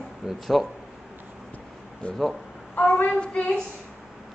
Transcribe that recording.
그렇죠. 그래서 Orange fish.